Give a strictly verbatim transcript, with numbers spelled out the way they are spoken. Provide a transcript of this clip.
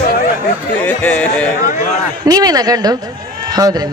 ನೀವೇನಾ ಗಂಡು? ಹೌದ್ರಿ.